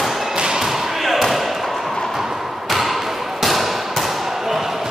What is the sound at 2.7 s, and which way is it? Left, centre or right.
Basketball bounce, centre.